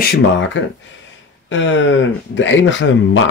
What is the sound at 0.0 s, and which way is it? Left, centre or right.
Speech, left.